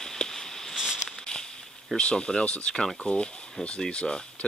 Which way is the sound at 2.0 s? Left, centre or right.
Left.